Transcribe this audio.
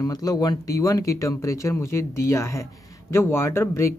मतलब 1 T1 की temperature मुझे दिया है। जब वाटर ब्रेक।